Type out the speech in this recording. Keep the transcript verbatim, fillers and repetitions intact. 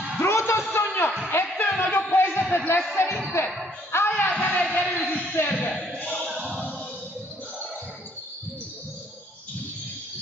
Drótos Szonya, ettől nagyobb helyzeted lesz szerinted? Álljál bele egy erőzicserbe!